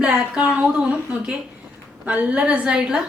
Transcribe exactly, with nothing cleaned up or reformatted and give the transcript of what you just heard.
Black ആണോ തോന്നും. നോക്കിയേ, നല്ല രസമായിട്ടുള്ള.